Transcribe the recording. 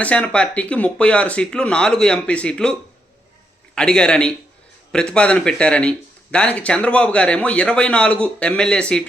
జనసేన పార్టీకి 36 సీట్లు, 4 ఎంపీ సీట్లు అడిగారని ప్రతిపాదన పెట్టారని, దానికి చంద్రబాబు గారేమో 24 ఎమ్మెల్యే సీట్లు.